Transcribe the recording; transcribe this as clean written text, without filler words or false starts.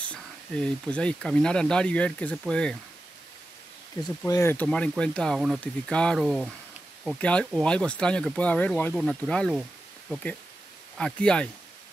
Pues ahí caminar, andar y ver qué se puede tomar en cuenta o notificar o algo extraño que pueda haber o algo natural o lo que aquí hay.